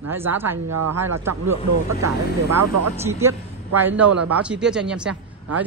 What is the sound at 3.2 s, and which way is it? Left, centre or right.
Speech, centre.